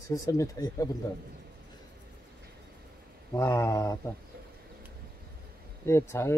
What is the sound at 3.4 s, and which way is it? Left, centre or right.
Speech, centre.